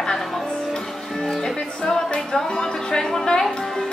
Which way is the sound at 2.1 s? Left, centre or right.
Left.